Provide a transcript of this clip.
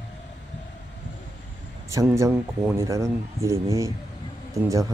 장장공원이라는 이름이 등장합니다.